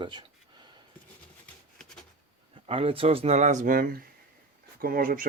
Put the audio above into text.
Ale co znalazłem w komorze?